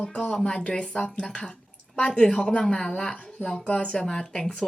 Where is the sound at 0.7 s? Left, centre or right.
Left.